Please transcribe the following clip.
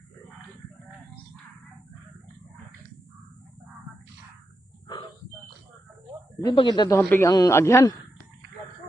Di ba kita to hamping ang agyan?